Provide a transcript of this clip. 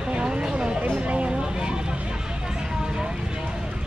ไม่เอานะก็ลองเต็มมันเลยเนาะ